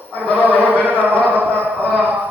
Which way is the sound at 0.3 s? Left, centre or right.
Right.